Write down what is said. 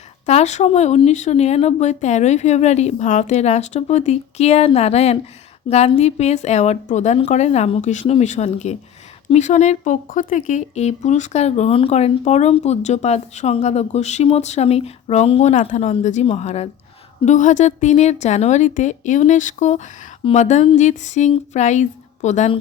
তার সময় 1999 13ই ফেব্রুয়ারি ভারতের রাষ্ট্রপতি কে.আর. নারায়ণ গান্ধী পেস অ্যাওয়ার্ড প্রদান করেন রামকৃষ্ণ মিশনকে। মিশনের পক্ষ থেকে এই পুরস্কার গ্রহণ করেন পরম পূজ্যপাদ সংঘাধ্যক্ষ শ্রীমৎ স্বামী রঙ্গনাথানন্দজি মহারাজ। 2003-এর জানুয়ারিতে ইউনেস্কো মদনজিৎ সিং প্রাইজ প্রদান।